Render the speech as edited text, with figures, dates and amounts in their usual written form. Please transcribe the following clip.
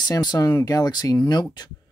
Samsung Galaxy Note.